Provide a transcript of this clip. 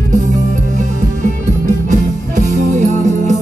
ก็อยากเล่า